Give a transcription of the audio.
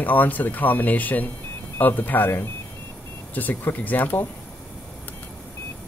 On to the combination of the pattern. Just a quick example.